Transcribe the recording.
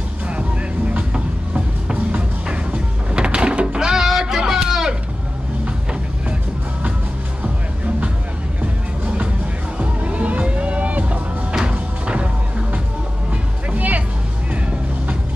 Ah, come on! Tak jest!